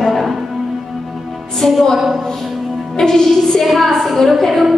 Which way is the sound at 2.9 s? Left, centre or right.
Centre.